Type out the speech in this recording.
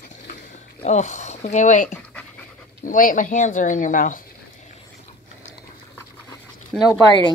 Oh, okay, wait. Wait, my hands are in your mouth. No biting.